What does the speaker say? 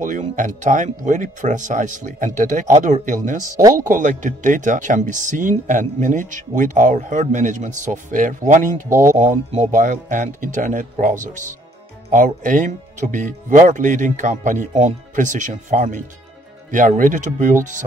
Volume and time very precisely and detect other illness. All collected data can be seen and managed with our herd management software running both on mobile and internet browsers. Our aim to be world-leading company on precision farming. We are ready to build.